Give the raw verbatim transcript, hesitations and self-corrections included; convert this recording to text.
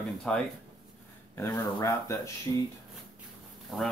And tight. And then we're gonna wrap that sheet around.